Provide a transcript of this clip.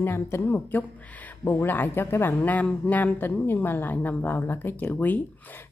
Nam tính một chút, bù lại cho cái bạn nam nam tính nhưng mà lại nằm vào là cái chữ quý.